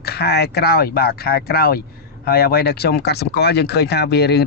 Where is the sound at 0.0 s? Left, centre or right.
Left.